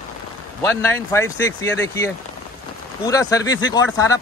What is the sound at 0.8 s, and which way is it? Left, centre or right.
Speech, centre.